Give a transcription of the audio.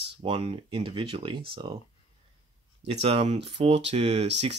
one individually. So it's 4 to 6